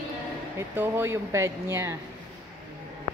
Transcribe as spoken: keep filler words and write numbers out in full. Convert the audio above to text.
Ito ho yung bed niya.